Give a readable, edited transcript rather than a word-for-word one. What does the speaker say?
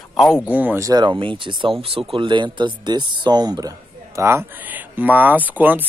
Algumas geralmente são suculentas de sombra, tá? Mas quando